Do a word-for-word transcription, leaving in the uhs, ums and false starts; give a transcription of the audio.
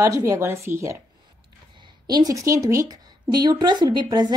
We are going to see here. In sixteenth week, the uterus will be present.